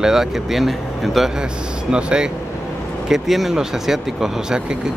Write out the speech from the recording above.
La edad que tiene. Entonces, no sé, ¿qué tienen los asiáticos? O sea,